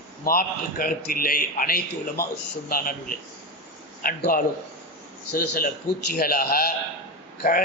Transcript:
மாற்று கருத்தில்லை அனைத்து உலமா சுன்னா நடுவில். என்றாலும் சில சில பூச்சிகளாக.